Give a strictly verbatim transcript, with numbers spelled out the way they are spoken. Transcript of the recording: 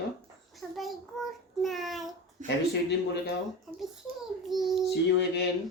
সবাই good night. Happy sweet dream বলে দাও। Happy sweet. See you again.